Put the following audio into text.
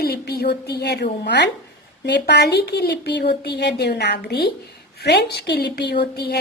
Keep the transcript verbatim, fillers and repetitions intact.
लिपि होती है रोमन, नेपाली की लिपि होती है देवनागरी, फ्रेंच की लिपि होती है।